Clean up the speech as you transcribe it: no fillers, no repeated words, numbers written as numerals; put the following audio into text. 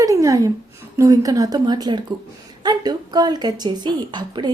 న్యాయం, నువ్వు ఇంకా నాతో మాట్లాడుకు అంటూ కాల్ కట్ చేసి అప్పుడే.